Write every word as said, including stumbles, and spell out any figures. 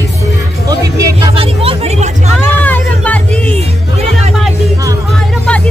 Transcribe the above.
होती थी एक हमारी बहुत बड़ी बाजी। हाँ, इरम बाजी, इरम बाजी, हाँ, इरम बाजी।